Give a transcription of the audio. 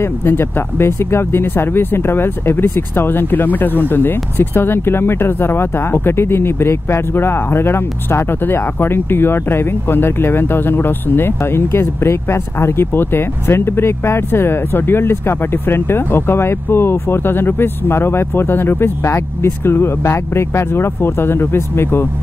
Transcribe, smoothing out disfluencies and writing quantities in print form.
నేను చెప్తా. బేసిక్గా దీని service intervals every 6,000 kilometres ఉంటుంది. 6,000 కిలోమీటర్స్ తర్వాత ఒకటి దీని బ్రేక్ ప్యాడ్స్ కూడా అరగడం స్టార్ట్ అవుతుంది according to your driving. కొందరికి 11,000 కూడా వస్తుంది. In case brake pads అరిగిపోతే front brake pads, so dual disc కాబట్టి ఫ్రంట్ ఒకవైపు 4,000 రూపీస్, మరోవైపు 4,000 rupees, back brake pads కూడా 4,000 రూపీస్ మీకు.